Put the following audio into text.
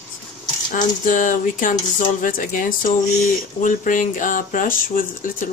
And we can dissolve it again. So we will bring a brush with little